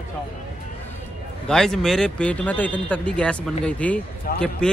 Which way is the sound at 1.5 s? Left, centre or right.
Centre.